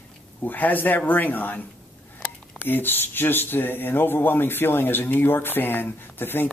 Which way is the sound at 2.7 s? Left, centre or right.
Left.